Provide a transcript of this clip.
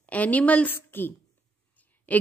Animals की।